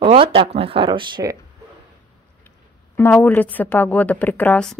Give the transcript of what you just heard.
Вот так, мои хорошие. На улице погода прекрасная.